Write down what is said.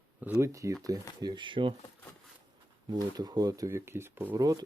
злетіти, якщо будете входити в якийсь поворот.